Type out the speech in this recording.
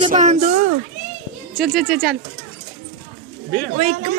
पान दो। चल, चल, चल, चल। ओए, इक।